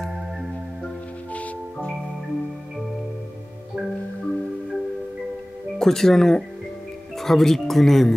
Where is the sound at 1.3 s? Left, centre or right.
Left.